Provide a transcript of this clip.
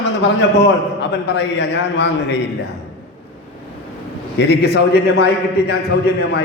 എന്ന് പറഞ്ഞപ്പോൾ അവൻ പറയുക, ഞാൻ വാങ്ങുകയില്ല, എനിക്ക് സൗജന്യമായി കിട്ടി, ഞാൻ സൗജന്യമായി.